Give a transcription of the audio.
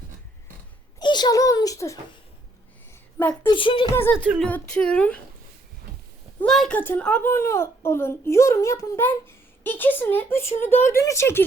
İnşallah olmuştur. Bak, üçüncü kez hatırlatıyorum. Like atın, abone olun, yorum yapın. Ben ikisini, üçünü, dördünü çekeceğim.